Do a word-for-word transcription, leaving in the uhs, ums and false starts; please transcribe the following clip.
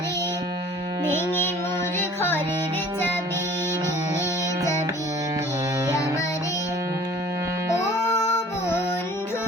ভেঙে মোর ঘরের চাবি নিয়ে যাবি কি আমারে? ও বন্ধু।